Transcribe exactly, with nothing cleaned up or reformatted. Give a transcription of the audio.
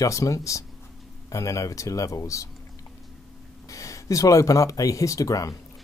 Adjustments, and then over to Levels. This will open up a histogram.